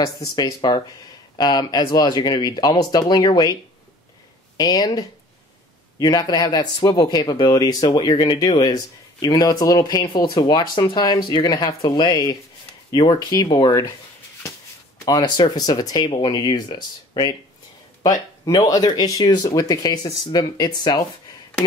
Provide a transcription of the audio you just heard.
Press the space bar, as well as you're going to be almost doubling your weight, and you're not going to have that swivel capability. So what you're going to do is, even though it's a little painful to watch sometimes, you're going to have to lay your keyboard on a surface of a table when you use this, right? But no other issues with the case itself.